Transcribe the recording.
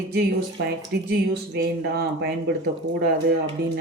Fridge use வேண்டாம், பயன்படுத்தக்கூடாது அப்படின்னு.